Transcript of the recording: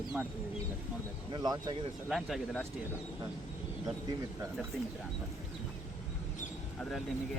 ಇದು ಮಾಡ್ತಿದ್ದೀವಿ ಈಗ, ನೋಡಬೇಕು. ಇನ್ನೂ ಲಾಂಚ್ ಆಗಿದೆ ಸರ್? ಲಾಂಚ್ ಆಗಿದೆ ಲಾಸ್ಟ್ ಇಯರ್. ಹಾಂ, ಧರ್ತಿ ಮಿತ್ರ. ಧರ್ತಿ ಮಿತ್ರ ಅಂತ. ಅದರಲ್ಲಿ ನಿಮಗೆ.